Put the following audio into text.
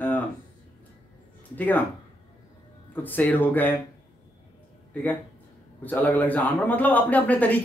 ठीक है ना, कुछ शेर हो गए, ठीक है, कुछ अलग अलग जानवर, मतलब अपने अपने तरीके।